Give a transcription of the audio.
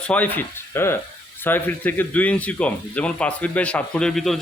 6 fit, হ্যাঁ, 6 fit থেকে 2 ইঞ্চি কম, যেমন 5 ফিট বাই 7 ফুটের ভিতর।